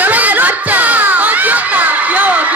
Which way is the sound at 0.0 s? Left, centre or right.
Right.